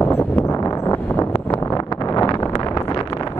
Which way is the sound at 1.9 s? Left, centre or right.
Left.